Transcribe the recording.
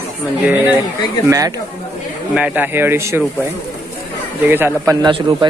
म्हणजे mat. Mat आहे 250 रुपये, जे काही झालं 50 रुपये.